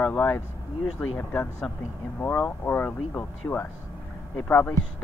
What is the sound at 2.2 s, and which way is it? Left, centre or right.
Speech, left.